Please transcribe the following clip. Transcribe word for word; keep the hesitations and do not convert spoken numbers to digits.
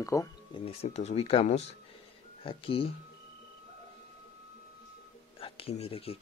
En este entonces ubicamos aquí, aquí, mire que